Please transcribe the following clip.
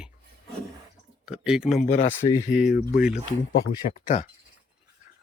तर एक नंबर असे हे बैल तुम्ही पाहू शकता.